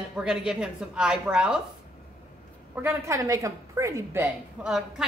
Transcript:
We're going to give him some eyebrows. We're going to kind of make them pretty big, kind